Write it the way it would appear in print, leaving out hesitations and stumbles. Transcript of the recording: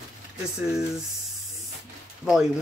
This is volume